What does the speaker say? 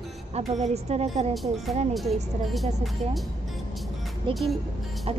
आप अगर इस तरह करें तो इस तरह, नहीं तो इस तरह भी कर सकते हैं। लेकिन अगर।